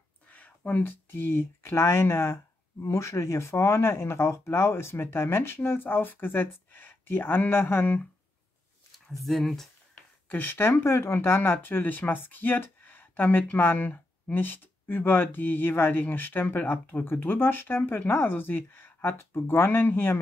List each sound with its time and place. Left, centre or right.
0.3 s a sound: left
0.8 s speech: left
9.2 s speech: centre
10.2 s speech: left
10.7 s speech: left
17.0 s speech: left